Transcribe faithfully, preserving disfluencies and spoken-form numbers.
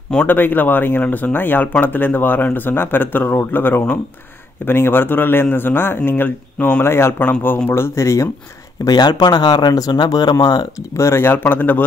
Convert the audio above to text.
Motor பைக்கில் வாரீங்கன்னு சொன்னால் யாழ்ப்பாணத்துலேருந்து வாரேன்னு சொன்னால் பருத்துறை ரோட்டில் வரணும். இப்போ நீங்கள் பருத்துறையிலேருந்து சொன்னால் நீங்கள் நார்மலாக யாழ்ப்பாணம் போகும் பொழுது தெரியும். இப்போ யாழ்ப்பாணக்காரன்னு சொன்னால் வேறு மா வேறு யாழ்ப்பாணத்தின்.